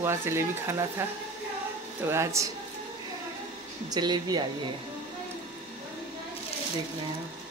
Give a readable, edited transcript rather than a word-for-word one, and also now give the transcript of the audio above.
आज जलेबी खाना था तो आज जलेबी आई है, देख रहे हैं आप।